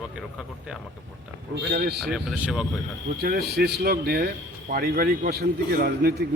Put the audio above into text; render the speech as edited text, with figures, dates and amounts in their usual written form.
রক্ষা করতে আমাকে ভোট দান করবেন। আমি আপনাদের সেবক হয়ে থাকব। প্রচারের শেষ লগ্নে পারিবারিক অশান্তিকে রাজনৈতিক।